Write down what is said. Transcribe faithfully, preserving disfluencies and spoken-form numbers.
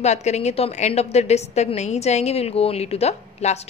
बात करेंगे तो हम end of the disc तक नहीं जाएंगे, will go only to the last.